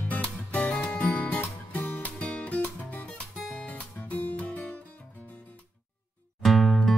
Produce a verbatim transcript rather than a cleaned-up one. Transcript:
(no speech)